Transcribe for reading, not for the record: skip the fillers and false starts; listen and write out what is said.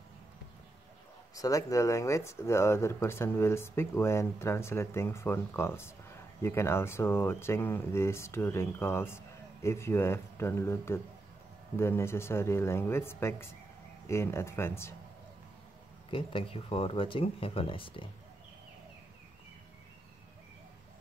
Select the language the other person will speak when translating phone calls. You can also change this during calls if you have downloaded the necessary language packs in advance. Okay, thank you for watching. Have a nice day.